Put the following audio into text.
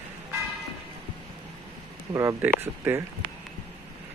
और आप देख सकते हैं।